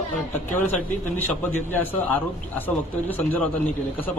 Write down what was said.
टक्केवारीसाठी त्यांनी शपथ घेतली असं आरोप, असं वक्तव्य संजय राऊतांनी केले. कसं?